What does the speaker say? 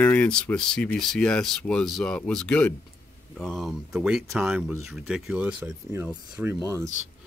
Experience with CBCS was good. The wait time was ridiculous. 3 months.